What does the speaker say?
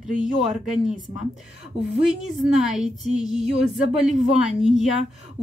Ее организма, вы не знаете ее заболевания,